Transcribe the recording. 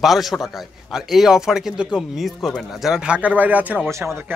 1200 টাকায়। আর এই অফার কিন্তু কেউ মিস করবেন না। যারা ঢাকার বাইরে আছেন অবশ্যই আমাদেরকে।